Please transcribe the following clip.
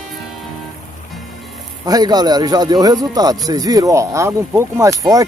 Aí, galera, já deu o resultado. Vocês viram, ó, água um pouco mais forte.